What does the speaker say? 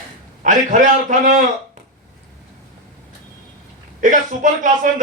आणि खऱ्या अर्थानं एका सुपर क्लास.